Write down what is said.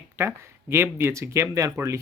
একটা গ্যাপ দিয়েছি, গ্যাপ দেওয়ার পর।